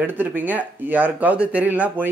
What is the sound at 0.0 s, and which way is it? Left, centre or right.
Speech, right.